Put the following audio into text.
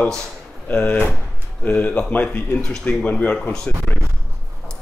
Else that might be interesting when we are considering.